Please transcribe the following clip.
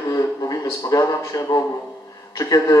Mówimy spowiadam się Bogu, czy kiedy